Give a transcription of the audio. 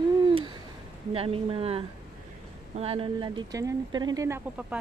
Ang daming mga ano nila dito yan. Pero hindi na ako papasok.